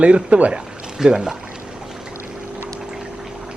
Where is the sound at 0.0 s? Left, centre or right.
Right.